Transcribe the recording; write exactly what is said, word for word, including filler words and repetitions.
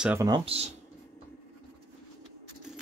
Seven amps.